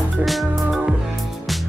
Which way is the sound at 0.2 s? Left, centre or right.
Centre.